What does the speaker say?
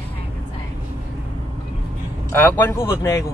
Ở quanh khu vực này cũng.